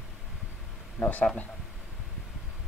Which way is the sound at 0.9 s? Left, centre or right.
Left.